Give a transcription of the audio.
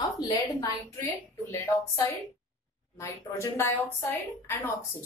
Of lead nitrate to lead oxide, nitrogen dioxide and oxygen.